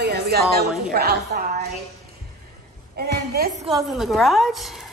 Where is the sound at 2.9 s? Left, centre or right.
Right.